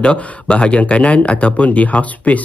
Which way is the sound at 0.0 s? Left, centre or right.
Left.